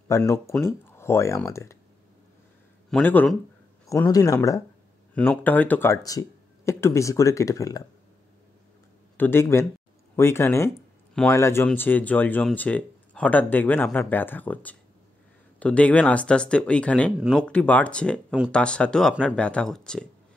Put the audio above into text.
বা নখকুনি হয় আমাদের। মনে করুন কোনো দিন আমরা নখটা হয়তো কাটছি, একটু বেশি করে কেটে ফেললাম, তো দেখবেন ওইখানে ময়লা জমছে, জল জমছে, হঠাৎ দেখবেন আপনার ব্যথা করছে। তো দেখবেন আস্তে আস্তে ওইখানে নখটি বাড়ছে এবং তার সাথেও আপনার ব্যথা হচ্ছে।